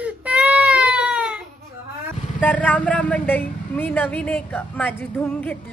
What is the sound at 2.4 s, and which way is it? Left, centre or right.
A woman's voice, centre.